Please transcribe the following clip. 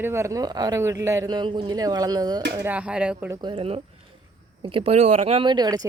അവർ പറഞ്ഞു അവരുടെ വീട്ടിലായിരുന്നു അവൻ കുഞ്ഞിലെ വളർന്നത്, അവർ ആഹാരമൊക്കെ കൊടുക്കുമായിരുന്നു. മിക്കപ്പോഴും ഉറങ്ങാൻ വേണ്ടി അവിടെ.